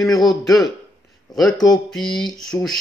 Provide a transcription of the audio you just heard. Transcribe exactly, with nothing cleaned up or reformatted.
Numéro deux. Recopie sous.